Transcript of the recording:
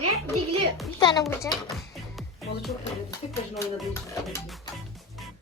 Digli. Bir tane vuracağım. Malı çok lezzetli. Tek başına oynadığı için sürekli.